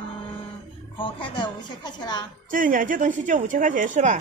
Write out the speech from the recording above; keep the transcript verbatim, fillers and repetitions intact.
嗯，可开的五千块钱啦。这两件东西就五千块钱是吧？